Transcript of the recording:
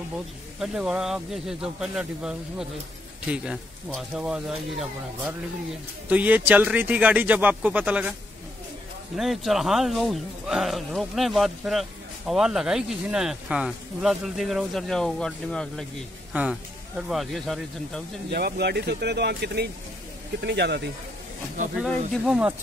बहुत पहले वाला आगे से जो पहला डिब्बा उसमें थे। ठीक है। वहाँ से आवाज आई, अपने बाहर निकल गए। तो ये चल रही थी गाड़ी जब आपको पता लगा? नहीं चल, हाँ वो रोकने के बाद फिर आवाज लगाई किसी ने। हाँ। बोला जल्दी करो उतर जाओ, गाड़ी में आग लगी। हाँ। फिर बाद ये सारी जनता उतर गई। जब आप गाड़ी से उतरे तो आग कितनी कितनी ज्यादा थी? एक डिब्बा में।